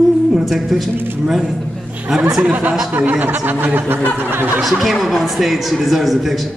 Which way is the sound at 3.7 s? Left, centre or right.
Right.